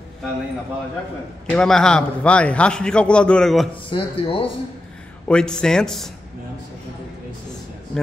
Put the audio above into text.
Tá nem na bala já, Clã? Quem vai mais rápido? Vai, racha de calculadora agora. 111. 800. Menos 73, 600.